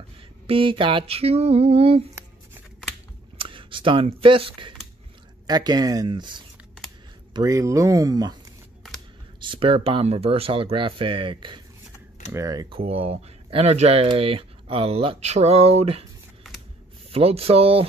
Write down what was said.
Pikachu. Stunfisk. Ekans. Breloom. Spirit Bomb Reverse Holographic. Very cool. Energy. Electrode. Floatzel.